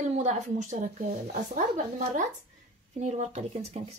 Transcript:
المضاعف المشترك الأصغر بعض المرات، فين هي الورقة اللي كنت كنكتب؟